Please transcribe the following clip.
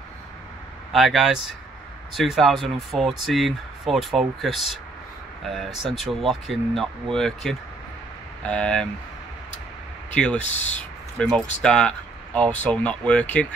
Hi guys, 2014 Ford Focus, central locking not working, keyless remote start also not working.